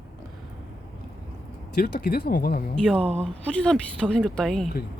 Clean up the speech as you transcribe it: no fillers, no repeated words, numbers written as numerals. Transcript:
뒤를 딱 기대서 먹어 나는. 이야, 후지산 비슷하게 생겼다잉. 그러니까.